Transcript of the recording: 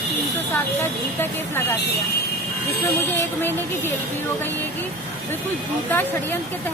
307 का झूठा केस लगा दिया, जिसमें मुझे 1 महीने की जेल भी हो गई है कि बिल्कुल झूठा षड्यंत्र के तहत।